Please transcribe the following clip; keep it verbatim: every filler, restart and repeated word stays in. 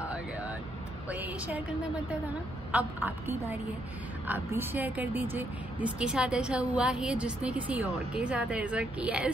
आ गया। तो ये शेयर करना बनता था ना। अब आपकी बारी है, आप भी शेयर कर दीजिए जिसके साथ ऐसा हुआ है, जिसने किसी और के साथ ऐसा किया है।